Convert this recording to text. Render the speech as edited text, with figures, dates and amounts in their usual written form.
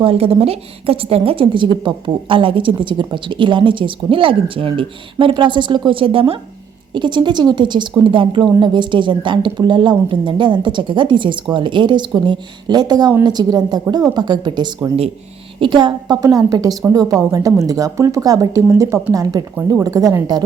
కదా మరి ఖచ్చితంగా చింత చిగురు పప్పు అలాగే చింత చిగురు పచ్చడి ఇలానే చేసుకుని లాగించేయండి. మరి ప్రాసెస్లోకి వచ్చేద్దామా? ఇక చింత చిగురు తెచ్చేసుకుని దాంట్లో ఉన్న వేస్టేజ్ అంతా, అంటే పుల్లల్లా ఉంటుందండి, అదంతా చక్కగా తీసేసుకోవాలి. ఏరేసుకుని లేతగా ఉన్న చిగురంతా కూడా ఓ పక్కకు పెట్టేసుకోండి. ఇక పప్పు నానపెట్టేసుకోండి ఓ పావు గంట ముందుగా. పులుపు కాబట్టి ముందే పప్పు నానపెట్టుకోండి, ఉడకదని అంటారు.